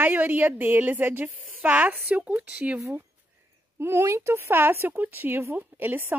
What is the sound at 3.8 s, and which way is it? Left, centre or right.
A woman's voice, right.